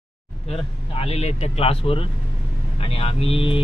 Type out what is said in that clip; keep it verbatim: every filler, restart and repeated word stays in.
तर आलेले आहेत त्या क्लासवरून आणि आम्ही.